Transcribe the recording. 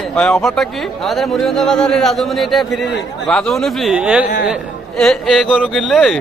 অফারটা কি? আমাদের মুড়িগঞ্জ বাজারে রাজমণি এটা ফ্রি। রাজমণি ফ্রি। এ গরু কিনলে?